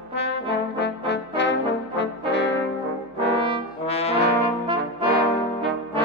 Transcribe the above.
(no speech)